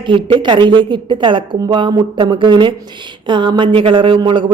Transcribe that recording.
ഇട്ട് കറിയിലേക്ക് ഇട്ട് തിളക്കുമ്പോൾ ആ മുട്ട നമുക്ക് ഇങ്ങനെ മഞ്ഞ കളറ് മുളക്.